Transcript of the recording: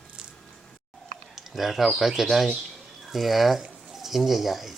แล้วเราก็จะได้ เนื้อชิ้นใหญ่ๆ